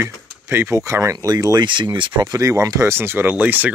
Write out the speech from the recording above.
People currently leasing this property. One person's got a lease